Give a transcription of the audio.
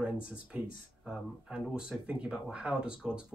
Ends His peace, and also thinking about, well, how does God's